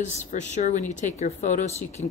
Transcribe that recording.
For sure when you take your photos, you can